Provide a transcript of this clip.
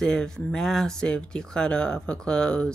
Massive declutter of her clothes.